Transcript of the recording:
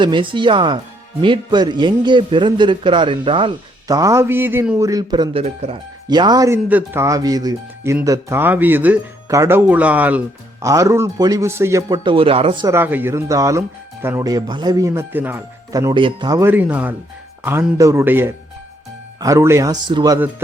மெசியா மீட்பர் எங்கே பிறந்திருக்கிறார் என்றால் தாவீதின் ஊரில் பிறந்திருக்கிறார். யார் இந்த தாவீது? இந்த தாவீது கடவுளால் அருள் பொழிவு செய்யப்பட்ட ஒரு அரசராக இருந்தாலும் தன்னுடைய பலவீனத்தினால், தன்னுடைய தவறினால் ஆண்டவருடைய அருளை ஆசீர்வாதத்தை